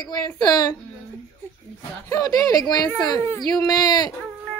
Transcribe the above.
Grandson. Who did it, grandson? You mad?